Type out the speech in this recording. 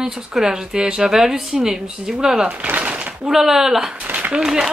Fourniture scolaire, j'avais halluciné, je me suis dit oulala, oulala là là. Donc j'ai